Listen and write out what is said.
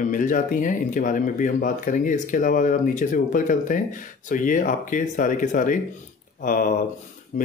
मिल जाती हैं, इनके बारे में भी हम बात करेंगे। इसके अलावा अगर आप नीचे से ऊपर करते हैं तो ये आपके सारे के सारे।